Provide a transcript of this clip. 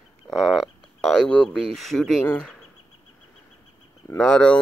I will be shooting not